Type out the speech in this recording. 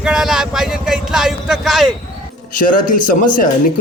कळायला पाहिजे का इथला आयुक्त काय आहे? शहरातील समस्या आणि.